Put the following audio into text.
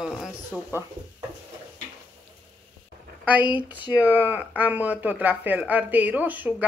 În supă. Aici am tot la fel ardei roșu,